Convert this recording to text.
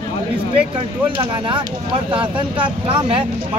इस पे कंट्रोल लगाना प्रशासन का काम है।